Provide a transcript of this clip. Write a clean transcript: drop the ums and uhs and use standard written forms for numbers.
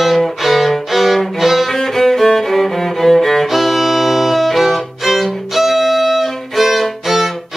(no speech)